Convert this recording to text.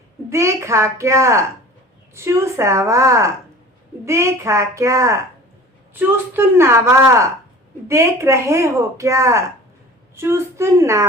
देखा क्या? చూసావా? देखा क्या? చూస్తున్నావా? देख रहे हो क्या? చూస్తున్నావా?